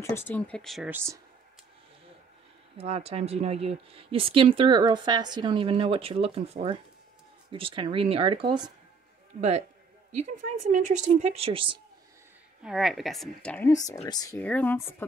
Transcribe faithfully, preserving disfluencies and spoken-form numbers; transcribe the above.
Interesting pictures. A lot of times, you know, you, you skim through it real fast. You don't even know what you're looking for. You're just kind of reading the articles. But you can find some interesting pictures. All right, we got some dinosaurs here. Let's put